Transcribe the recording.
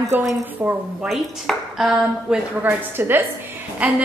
I'm going for white with regards to this. And